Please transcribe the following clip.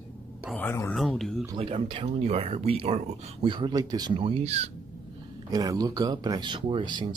Bro, I don't know, dude. Like, I'm telling you, we heard like this noise, and I look up and I swore I seen.